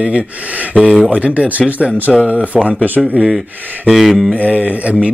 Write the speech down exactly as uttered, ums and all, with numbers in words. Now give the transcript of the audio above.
Ikke? Øh, og i den der tilstand, så får han besøg øh, øh, af, af.